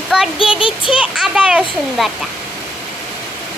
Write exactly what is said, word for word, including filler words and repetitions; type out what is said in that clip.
এরপর দিয়ে দিচ্ছি আদা রসুন বাটা।